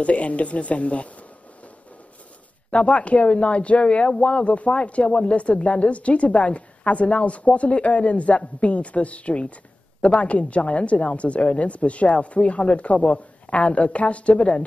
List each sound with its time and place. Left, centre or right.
0.0 s speech: left
2.7 s speech: left
13.5 s speech: left